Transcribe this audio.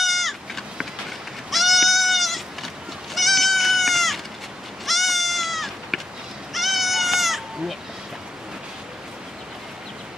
Nie.